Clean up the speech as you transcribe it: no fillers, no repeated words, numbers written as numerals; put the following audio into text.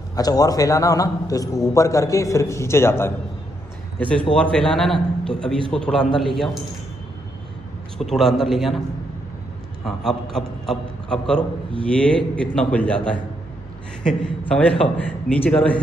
अच्छा, और फैलाना हो ना तो इसको ऊपर करके फिर खींचा जाता है। जैसे इसको और फैलाना है ना तो अभी इसको थोड़ा अंदर लेके आओ, इसको थोड़ा अंदर लेके आना। हाँ, अब करो, ये इतना खुल जाता है। समझ रहे हो? नीचे करो।